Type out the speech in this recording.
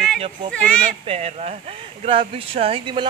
Niya po, puno ng pera. Grabe siya, hindi man lang.